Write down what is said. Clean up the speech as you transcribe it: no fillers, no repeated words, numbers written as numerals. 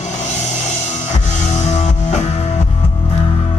(no speech)